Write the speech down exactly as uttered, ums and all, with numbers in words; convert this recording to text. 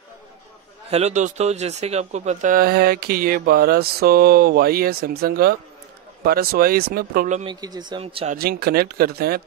Hello दोस्तों, जैसे कि आपको पता है कि ये बारह सौ वाई है सैमसंग का बारह सौ वाई। इसमें प्रॉब्लम है कि जैसे हम चार्जिंग कनेक्ट करते हैं।